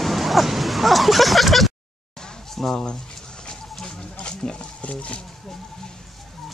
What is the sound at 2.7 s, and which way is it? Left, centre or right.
Speech, left.